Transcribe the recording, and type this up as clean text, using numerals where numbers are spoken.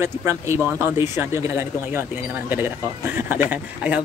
From Avon Foundation. Ito yung ginagamit ko ngayon. Tingnan niyo naman, ang ganda-ganda ko. Then, I have